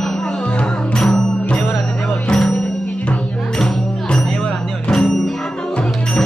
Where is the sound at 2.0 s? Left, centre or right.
Left.